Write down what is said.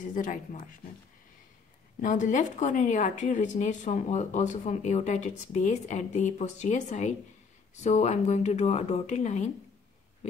This is the right marginal. Now the left coronary artery originates from also from aorta at its base at the posterior side. So I'm going to draw a dotted line.